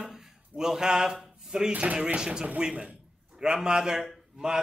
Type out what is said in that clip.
will have three generations of women: grandmother, mother,